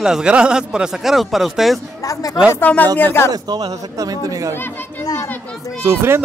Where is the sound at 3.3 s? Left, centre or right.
Right.